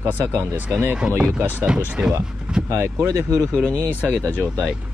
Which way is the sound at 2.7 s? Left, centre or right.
Right.